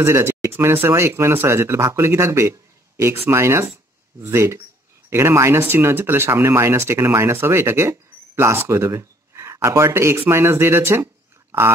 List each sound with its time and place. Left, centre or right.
0.0 s speech: right